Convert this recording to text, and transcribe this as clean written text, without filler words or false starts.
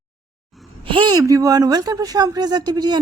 Hey everyone, welcome to Sompriya's Activity.